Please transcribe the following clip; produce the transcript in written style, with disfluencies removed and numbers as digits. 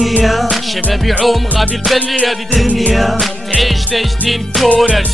الشباب يعوم غادي البلي هذه الدنيا. تعيش دايش دين كورة.